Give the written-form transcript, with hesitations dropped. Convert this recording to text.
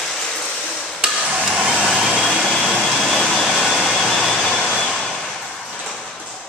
(no speech)